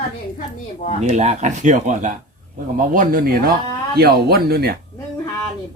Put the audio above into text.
เลี้ยงขั้นนี้บ่ นี่แหละคันเดียวละมันก็มาวนอยู่นี่เนาะเกี่ยววนอยู่เนี่ย 15นี่